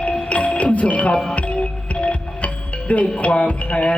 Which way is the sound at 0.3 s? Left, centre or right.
Left.